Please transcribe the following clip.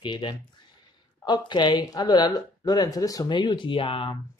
Schede. Ok, allora Lorenzo, adesso mi aiuti a